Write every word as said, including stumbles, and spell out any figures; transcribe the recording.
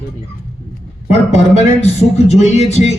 પણ પરમનન્ટ સુખ જોઈએ છે.